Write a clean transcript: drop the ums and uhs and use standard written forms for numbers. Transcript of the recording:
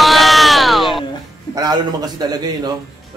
Panalo naman kasi talaga yun, no?